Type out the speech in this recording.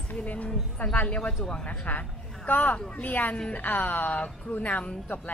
ชื่อเล่นสั้นๆเรียกว่าจวงนะคะ ก็เรียน ครูนำจบ